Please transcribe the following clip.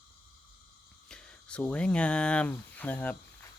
สวยงามนะครับ